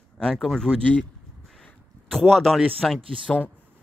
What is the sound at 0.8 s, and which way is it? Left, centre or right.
Speech, left.